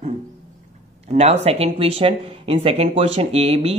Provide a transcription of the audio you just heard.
Now second question. In second question, AB